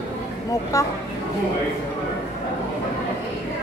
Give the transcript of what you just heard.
Mocha.